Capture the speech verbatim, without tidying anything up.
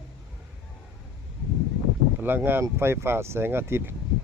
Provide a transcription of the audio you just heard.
พลังงานไฟฟ้าแสงอาทิตย์